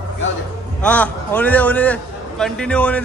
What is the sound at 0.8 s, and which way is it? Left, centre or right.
A man's voice, centre.